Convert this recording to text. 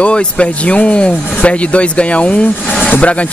2, perde 1, perde 2, ganha 1. O Bragantino.